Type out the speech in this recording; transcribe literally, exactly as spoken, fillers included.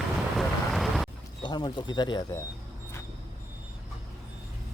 또 할머니 또 기다려야 돼.